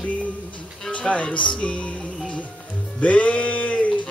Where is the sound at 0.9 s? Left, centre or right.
Left.